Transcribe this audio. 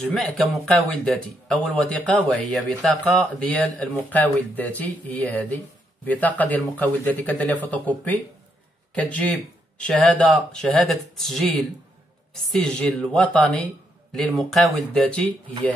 جمع كمقاول ذاتي. أول وثيقة وهي بطاقة ديال المقاول الذاتي، هي هذه بطاقة ديال المقاول الذاتي، كدير لها فوتوكوبي. كتجيب شهادة التسجيل في السجل الوطني للمقاول الذاتي، هي.